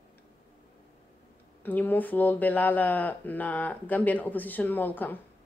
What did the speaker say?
Ɲiŋ moo fuloolu be laa la n na Gambian opposition moolu kaŋ.